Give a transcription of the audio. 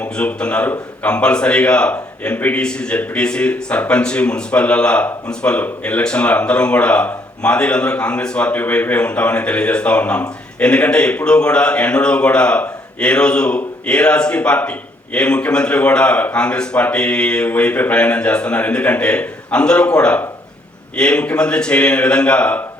మొగ్గు చూపుతున్నారు. కంపల్సరీగా MPTC, ZPTC, sarpanch, municipal ఎలక్షన్ల అందరం కూడా మాదిగలందరూ కాంగ్రెస్ పార్టీ వైపే ఉంటామని తెలియజేస్తూ ఉన్నాం. ఎందుకంటే ఎప్పుడూ కూడా ఎన్నడూ కూడా ఏ రోజు ఏ రాజకీయ పార్టీ, ఏ ముఖ్యమంత్రి కూడా కాంగ్రెస్ పార్టీ వైపే ప్రయాణం చేస్తున్నారు. ఎందుకంటే అందరూ కూడా ఏ ముఖ్యమంత్రి చేయలేని విధంగా.